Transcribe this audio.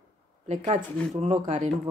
Plecați dintr-un loc care nu vă